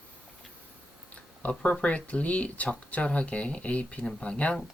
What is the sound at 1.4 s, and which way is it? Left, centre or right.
Speech, left.